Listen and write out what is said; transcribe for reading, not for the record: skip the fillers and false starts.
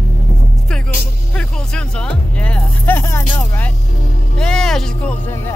It's pretty cool tunes, huh? Yeah, I know, right? Yeah, just cool thing.